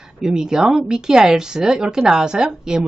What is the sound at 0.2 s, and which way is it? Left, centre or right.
A woman's voice, centre.